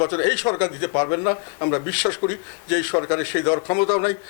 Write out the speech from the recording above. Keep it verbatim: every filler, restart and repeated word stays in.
এই সরকার দিতে পারবেন না। আমরা বিশ্বাস করি যে এই সরকারের সেই দেওয়ার ক্ষমতাও নাই।